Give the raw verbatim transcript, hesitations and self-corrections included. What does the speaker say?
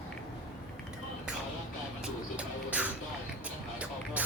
พอร่างกายมันดูดซึมไอโอดีนได้นั่นหมายความว่า